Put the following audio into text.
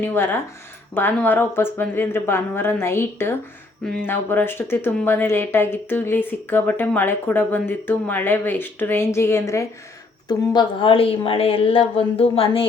ಶನಿವಾರ, ಭಾನುವಾರ ವಾಪಸ್ ಬಂದ್ವಿ. ಅಂದರೆ ಭಾನುವಾರ ನೈಟ್ ನಾವು ಬರೋಷ್ಟೊತ್ತಿಗೆ ತುಂಬಾ ಲೇಟಾಗಿತ್ತು. ಇಲ್ಲಿ ಸಿಕ್ಕಾಪಟ್ಟೆ ಮಳೆ ಕೂಡ ಬಂದಿತ್ತು. ಮಳೆ ಎಷ್ಟು ರೇಂಜಿಗೆ ಅಂದರೆ ತುಂಬ ಗಾಳಿ ಮಳೆ ಎಲ್ಲ ಬಂದು ಮನೆ.